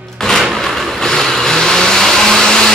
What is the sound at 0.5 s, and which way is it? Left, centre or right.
Vehicle, centre.